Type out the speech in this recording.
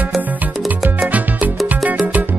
(no speech)